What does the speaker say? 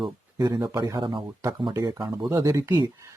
ಇದರಿಂದ ಪರಿಹಾರ ನಾವು ತಕ್ಕ ಮಟ್ಟಿಗೆ ಕಾಣಬಹುದು. ಅದೇ ರೀತಿ.